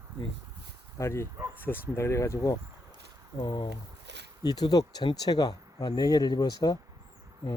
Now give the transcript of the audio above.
날이 있었습니다. 그래가지고 이 두덕 전체가 냉해를 입어서.